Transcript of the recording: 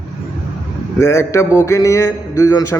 যে একটা বউকে নিয়ে দুইজন স্বামী।